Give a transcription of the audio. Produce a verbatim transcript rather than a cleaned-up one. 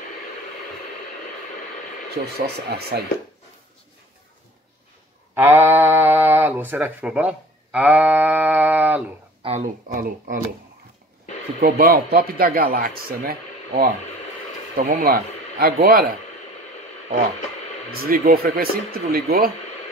Deixa eu só... Ah, sair. Alô, será que ficou bom? Alô, alô, alô, alô. Ficou bom, top da galáxia, né? Ó, então vamos lá. Agora, ó, desligou o frequencímetro, ligou.